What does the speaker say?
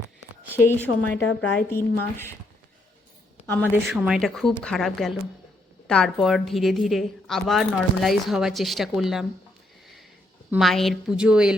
সেই সময়টা প্রায় 3 মাস আমাদের সময়টা খুব খারাপ গেল। তারপর ধীরে ধীরে আবার নর্মালাইজ হওয়ার চেষ্টা করলাম। মায়ের পুজো এলো।